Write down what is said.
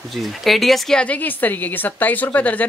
जी। ADS की आ जाएगी इस तरीके की 27 रुपए दर्जन।